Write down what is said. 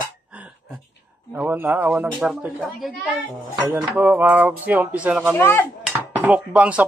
Awan nagbartek ah. Ayan po, mga kapsi, umpisa na kami. Mukbang sa